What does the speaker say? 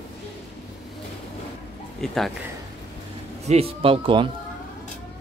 Итак, здесь балкон.